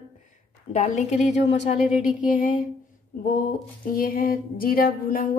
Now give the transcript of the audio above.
डालने के लिए जो मसाले रेडी किए हैं वो ये है जीरा भुना हुआ।